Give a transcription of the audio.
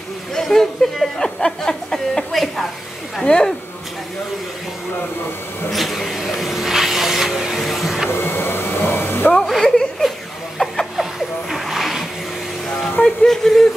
Don't wake up. Yes. Oh. I can't believe.